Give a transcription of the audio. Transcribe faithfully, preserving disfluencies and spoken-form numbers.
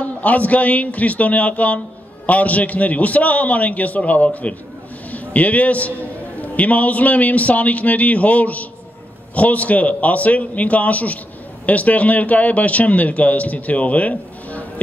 Ազգային քրիստոնեական արժեքների։ Ու սրա համար ենք այսօր հավաքվել։ Եվ ես հիմա ուզում եմ իմ սանիկների հոր խոսքը ասել, ինքը անշուշտ այստեղ ներկա է, բայց չեմ ներկայացնի, թե ով է։